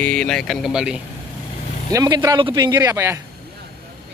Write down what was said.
Dinaikkan kembali. Ini mungkin terlalu ke pinggir ya Pak ya?